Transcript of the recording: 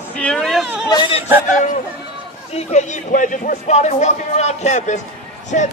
Serious planning to do. CKE pledges were spotted walking around campus.